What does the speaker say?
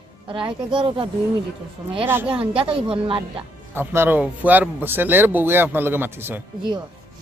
রাত 11টা 2 মিনিটের সময়। এর আগে হাঞ্জাতাই ফোন মারডা। আপনার ফুয়ার ছেলের বউয়ে আপনার লগে মাতিছে? জিও।